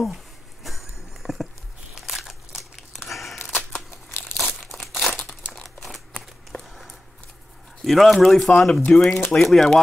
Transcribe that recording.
You know what I'm really fond of doing lately? I